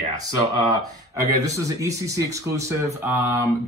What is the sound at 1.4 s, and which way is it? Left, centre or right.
Speech, centre.